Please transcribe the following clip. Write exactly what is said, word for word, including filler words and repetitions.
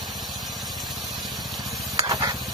(no speech)